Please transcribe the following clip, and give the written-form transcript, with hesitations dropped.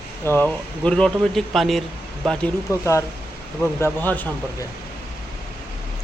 গরুর অটোমেটিক পানির বাটির উপকার এবং ব্যবহার সম্পর্কে।